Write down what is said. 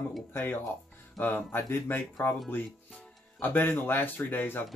It will pay off. I did make probably, I bet in the last 3 days I've